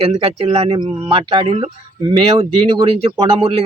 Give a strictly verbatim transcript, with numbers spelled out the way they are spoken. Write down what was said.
ఎందుకు వచ్చిండ్రు అని మాట్లాడిండ్రు. మేము దీని గురించి కొండమురళి.